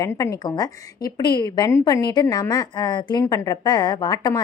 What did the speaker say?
Bend பண்ணிக்கோங்க. இப்படி bend பண்ணிவிட்டு நாம் க்ளீன் பண்ணுறப்ப வாட்டமாக.